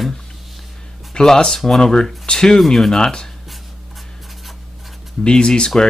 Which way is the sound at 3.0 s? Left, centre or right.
Left.